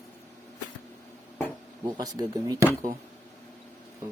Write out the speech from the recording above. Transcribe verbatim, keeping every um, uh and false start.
Bukas gagamitin ko.